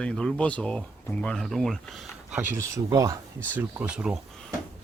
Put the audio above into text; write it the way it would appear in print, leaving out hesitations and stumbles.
넓어서 공간 활용을 하실 수가 있을 것으로.